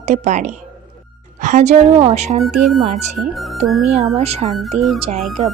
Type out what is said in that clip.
পারে। হাজারো অশান্তির মাঝে তুমি আমার শান্তির জায়গা।